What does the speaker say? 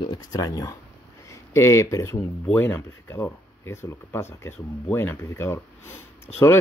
Extraño. Pero es un buen amplificador. Eso es lo que pasa, que es un buen amplificador. Solo